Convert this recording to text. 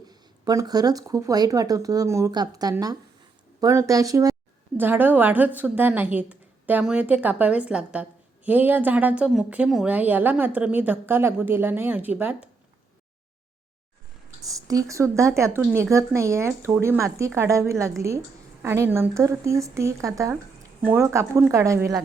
पण खरंच खूप वाईट वाटत होतं मूळ कापताना, पण त्याशिवाय झाडं वाढतसुद्धा नाहीत, त्यामुळे ते कापावेच लागतात. हे या झाडाचं मुख्य मूळ आहे, याला मात्र मी धक्का लागू दिला नाही अजिबात. स्टिकसुद्धा त्यातून निघत नाही आहे, थोडी माती काढावी लागली आणि नंतर ती स्टिक आता मुळं कापून काढावी लागली.